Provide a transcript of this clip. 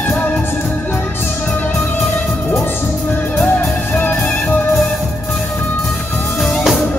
Down to the lakeside, washing the legs of the mud.